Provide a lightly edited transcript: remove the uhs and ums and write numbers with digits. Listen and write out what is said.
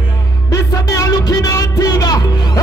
Mr. Me a looking Antigua.